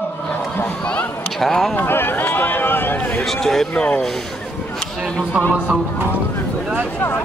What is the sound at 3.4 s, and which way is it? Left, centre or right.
Speech, centre.